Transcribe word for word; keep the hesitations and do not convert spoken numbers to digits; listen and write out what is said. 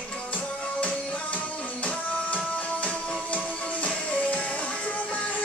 Goes on and on and on. Yeah. I throw my